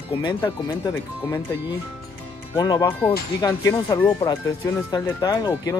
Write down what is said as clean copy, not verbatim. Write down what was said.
Comenta, comenta, comenta allí. Ponlo abajo, digan, quiero un saludo para atenciones tal de tal, o quiero.